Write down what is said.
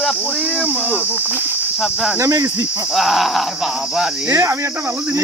ওরে মা। সাবধান। নেমে গেছি। আর বাবা রে। এ আমি একটা ভালো জিনিস।